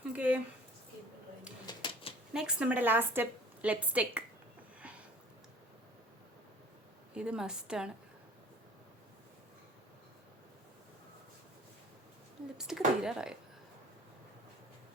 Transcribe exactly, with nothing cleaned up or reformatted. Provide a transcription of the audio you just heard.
Okay, next നമ്മുടെ last step lipstick. ഇത് മസ്റ്റാണ്. ലിപ്സ്റ്റിക്ക് തീരാറായോ?